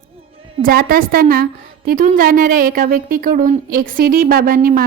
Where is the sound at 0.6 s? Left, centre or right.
Right.